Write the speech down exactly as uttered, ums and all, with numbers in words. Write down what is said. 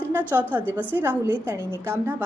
ચોથા દિવસે રાહુલે તેણીને ગામના.